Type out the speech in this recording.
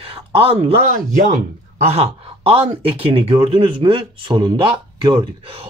Anlayan. Aha, an ekini gördünüz mü? Sonunda gördük.